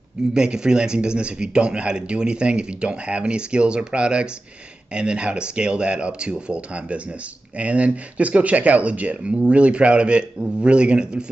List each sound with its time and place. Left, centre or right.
0.3 s speech: centre